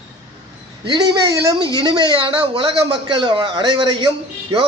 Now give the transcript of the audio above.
இனிமையிலும் இனிமையான உலக மக்கள் அனைவரையும்.